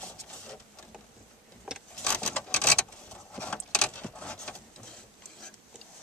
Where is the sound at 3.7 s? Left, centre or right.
Centre.